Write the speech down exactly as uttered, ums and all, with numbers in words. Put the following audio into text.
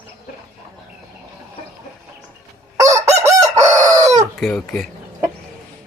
Okay okay.